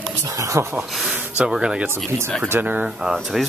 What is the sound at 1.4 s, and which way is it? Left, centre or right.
Speech, centre.